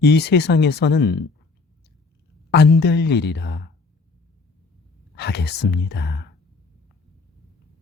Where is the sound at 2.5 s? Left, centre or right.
Left.